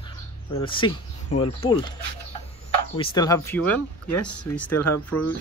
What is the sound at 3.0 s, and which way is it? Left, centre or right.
Speech, centre.